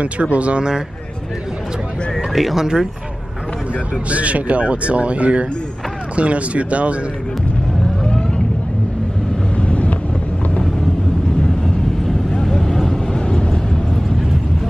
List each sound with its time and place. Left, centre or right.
0.0 s speech: right
0.6 s speech: right
2.1 s speech: centre
4.1 s speech: right
9.6 s vehicle: left
12.4 s vehicle: centre
13.1 s vehicle: left